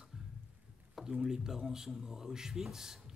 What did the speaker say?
dont les parents sont morts à Auschwitz.